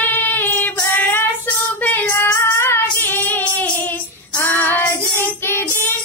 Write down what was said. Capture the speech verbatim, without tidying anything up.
बड़ा शुभ लागे आज के दिन।